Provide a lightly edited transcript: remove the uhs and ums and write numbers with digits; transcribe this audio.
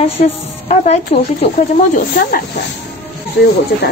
是299块9毛9，300块，所以我就打。